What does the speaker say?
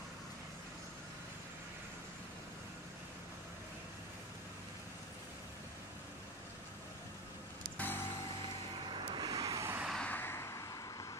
(no speech)